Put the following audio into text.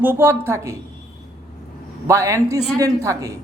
পূর্বপদ থাকে বা অ্যান্টিসিডেন্ট থাকে।